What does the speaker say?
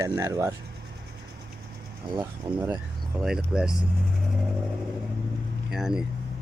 Var. Allah onlara kolaylık versin. Yani.